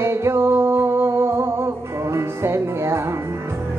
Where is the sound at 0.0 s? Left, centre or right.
Right.